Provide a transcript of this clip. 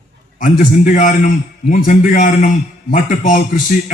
5 സെന്റുകാരനും 3 സെന്റുകാരനും മട്ടുപ്പാവ് കൃഷി.